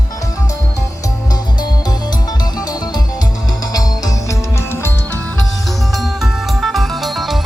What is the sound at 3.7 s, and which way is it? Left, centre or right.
Music, left.